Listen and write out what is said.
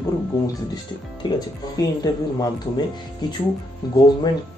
Gomti district, ঠিক আছে। ইন্টারভিউর মাধ্যমে কিছু গভর্নমেন্ট।